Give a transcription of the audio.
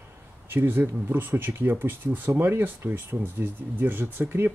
Через этот брусочек я опустил саморез, то есть он здесь держится крепко.